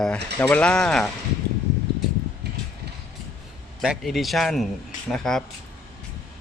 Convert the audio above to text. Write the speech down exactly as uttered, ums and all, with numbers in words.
นาวาร่า Black Edition นะครับ